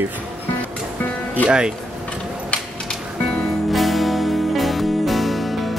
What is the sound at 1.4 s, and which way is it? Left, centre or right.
Speech, right.